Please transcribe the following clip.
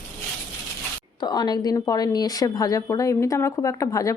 তো অনেক দিন পরে নিয়ে এসে ভাজা পোড়া। এমনিতে আমরা খুব একটা ভাজা